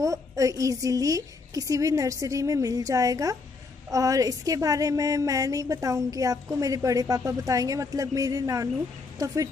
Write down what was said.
Easily किसी भी nursery में मिल जाएगा। और इसके बारे में मैं नहीं बताऊंगी आपको, मेरे बड़े पापा बताएंगे, मतलब मेरे नानू। तो फिर।